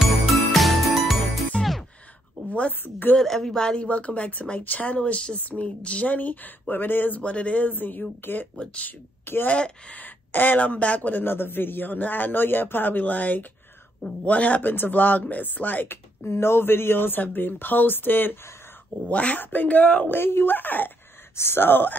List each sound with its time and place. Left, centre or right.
0.4 s jingle: centre
1.6 s music: centre
2.8 s a man's voice: left
3.2 s a woman's voice: centre; by 7.7 s left
7.8 s a man's voice: left
9.5 s a woman's voice: left
10.0 s speech: left
10.6 s a man's voice: left
14.6 s a man's voice: left
16.3 s speech: left
19.0 s a woman's voice: left
19.4 s a man's voice: left
20.1 s a man's voice: left
21.4 s speech: left